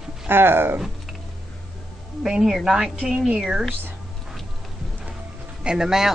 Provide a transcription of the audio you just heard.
Been here 19 years, and the